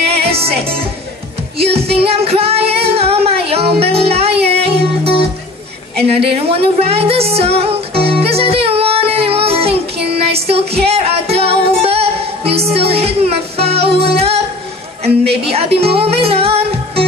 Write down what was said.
Say, you think I'm crying on my own, but lying. And I didn't want to write the song, 'cause I didn't want anyone thinking I still care, I don't. But you still hit my phone up, and maybe I'll be moving on.